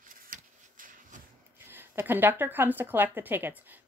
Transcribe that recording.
The conductor comes to collect the tickets.